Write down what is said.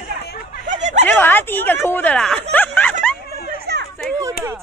结果他第一个哭的啦。谁哭了？